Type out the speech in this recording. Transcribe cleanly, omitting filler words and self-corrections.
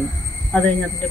അത് കഴിഞ്ഞ് അതിന്റെ.